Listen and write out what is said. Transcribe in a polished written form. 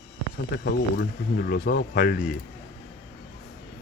선택하고 오른쪽 버튼 눌러서 관리.